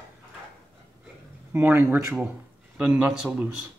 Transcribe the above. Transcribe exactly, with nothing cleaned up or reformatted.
Morning ritual. The nuts are loose.